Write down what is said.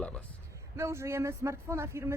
Dla Was. My użyjemy smartfona firmy.